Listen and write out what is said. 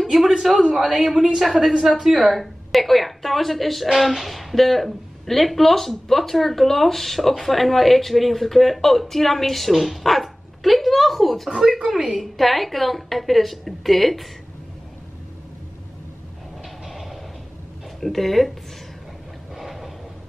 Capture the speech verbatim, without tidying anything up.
Je moet het zo doen, alleen je moet niet zeggen dit is natuur. Kijk, oh ja, trouwens het is um, de lipgloss, Butter Gloss, ook van N Y X. Ik weet niet of het kleur... Oh, tiramisu. Ah, het klinkt wel goed. Een goede combi. Kijk, en dan heb je dus dit. Dit.